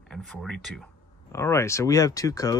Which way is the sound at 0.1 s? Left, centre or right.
Centre.